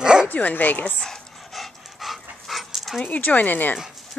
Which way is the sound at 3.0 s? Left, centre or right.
Left.